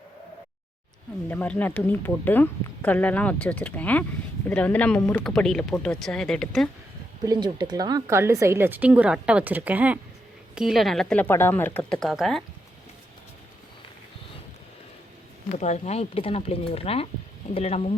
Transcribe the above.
இந்த மாதிரி நான் துணி போட்டு கல்லெல்லாம் வச்சு வச்சுருக்கேன். இதில் வந்து நம்ம முறுக்கு படியில் போட்டு வச்ச இதை எடுத்து பிழிஞ்சு விட்டுக்கலாம். கல் சைடில் வச்சுட்டு இங்கே ஒரு அட்டை வச்சுருக்கேன், கீழே நிலத்துல படாமல் இருக்கிறதுக்காக. இங்கே பாருங்கள், இப்படி தான் நான் பிழிஞ்சு விட்றேன். இதில் நம்ம